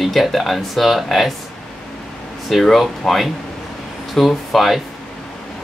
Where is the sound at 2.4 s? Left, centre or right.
Centre.